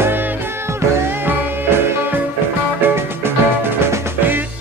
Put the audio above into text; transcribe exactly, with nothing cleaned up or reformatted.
It